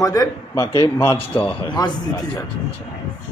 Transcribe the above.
আমাদের মাকে মাছ দেওয়া হয়। মাছ দিতে হয়। আচ্ছা।